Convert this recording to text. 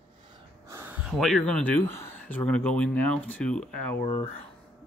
What you're going to do is we're going to go in now to our